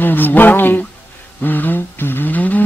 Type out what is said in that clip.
Spooky.